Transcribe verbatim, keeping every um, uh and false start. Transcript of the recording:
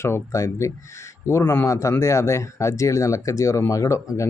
ಹೋಗ್ತಾ ಇದ್ವಿ. ಇವರು ನಮ್ಮ ತಂದೆ ಅದೇ ಅಜ್ಜಿ ಹೇಳಿದ ಲಕ್ಕಜ್ಜಿಯವರ ಮಗಳು. ಗಂಗಾ.